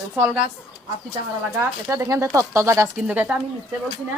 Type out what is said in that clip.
ফল গাছ আর তিতা করলা গাছ। এটা দেখেন তত্তাজা গাছ, কিন্তু এটা আমি মিথ্যে বলছি না।